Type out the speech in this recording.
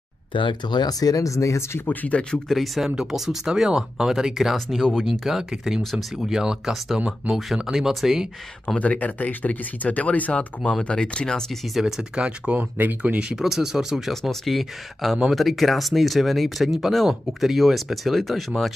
Tak tohle je asi jeden z nejhezčích počítačů, který jsem doposud stavěl. Máme tady krásného vodníka, ke kterému jsem si udělal custom motion animaci. Máme tady RTX 4090, máme tady 13900K, nejvýkonnější procesor v současnosti. A máme tady krásný dřevěný přední panel, u kterého je specialita, že má